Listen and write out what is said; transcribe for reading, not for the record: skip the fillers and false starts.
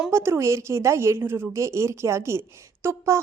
9 ರು ಏರಿಕೆಯಿಂದ 700 ರುಗೆ ಏರಿಕೆಯಾಗಿ ತುಪ್ಪ.